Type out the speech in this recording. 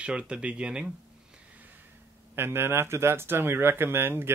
Showed at the beginning. And then after that's done, we recommend